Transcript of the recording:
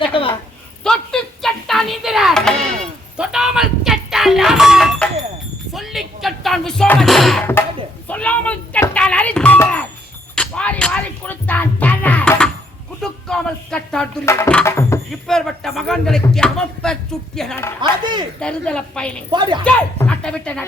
தொட்டு கெட்டான் இந்திரன், தொடாமல் கெட்டான் ராவணன், சொல்லி கெட்டான் விஸ்வாமித்திரன், சொல்லாமல் கெட்டான் ஹரிச்சந்திரன், வாரி வாரி கொடுத்தான் கர்ணன், குடுக்காமல் கெட்டான் துரியோதனன். இப்பேற்பட்ட மகான்களுக்கு அவப்பேர் சூட்டிய அது தருதல பயலை. போடியா. நாட்டை விட்டு.